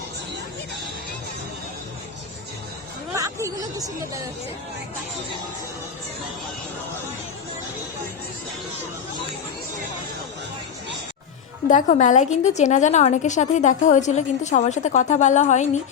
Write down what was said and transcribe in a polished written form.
পাখিগুলো কি সুন্দর দেখাচ্ছে। দেখো মেলায় কিন্তু চেনা জানা অনেকের সাথেই দেখা হয়েছিল, কিন্তু সবার সাথে কথা বলা হয়নি।